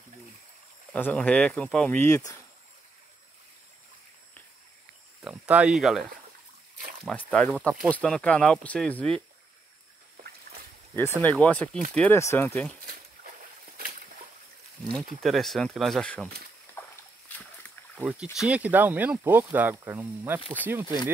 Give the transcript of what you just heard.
Fazendo reco no palmito. Então tá aí, galera. Mais tarde eu vou estar postando o canal pra vocês verem esse negócio aqui interessante, hein? Muito interessante que nós achamos. Porque tinha que dar ao menos um pouco da água, cara. Não é possível um trem.